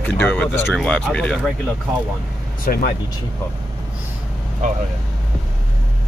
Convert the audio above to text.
Can do it with the Streamlabs Media. I got the regular car one, so it might be cheaper. Oh, hell yeah.